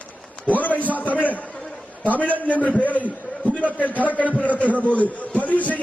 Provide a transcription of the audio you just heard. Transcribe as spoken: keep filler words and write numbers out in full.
ஒரு பைசா தமிழன் தமிழன் என்ற பெயரை குடிமக்கள் கணக்கெடுப்பு நடத்துகிற போது பதிவு செய்ய.